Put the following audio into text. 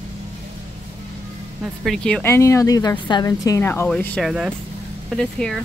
That's pretty cute. And you know, these are 17. I always share this. But it's here.